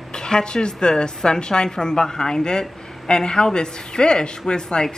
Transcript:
catches the sunshine from behind it, and how this fish was like